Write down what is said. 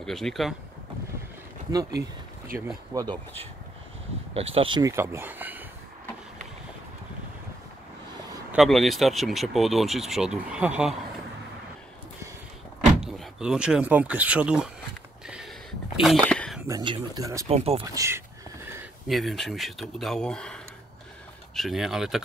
Bagażnika. No i idziemy ładować. Jak starczy mi kabla. Kabla nie starczy, muszę podłączyć z przodu. Haha. Dobra, podłączyłem pompkę z przodu i będziemy teraz pompować. Nie wiem, czy mi się to udało, czy nie, ale tak.